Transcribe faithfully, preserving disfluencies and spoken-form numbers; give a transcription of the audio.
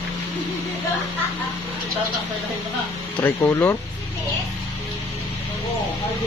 Tricolor.